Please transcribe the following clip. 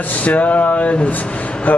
Sons.